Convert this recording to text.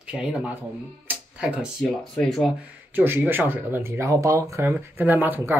便宜的马桶太可惜了。所以说就是一个上水的问题，然后帮客人刚才马桶盖。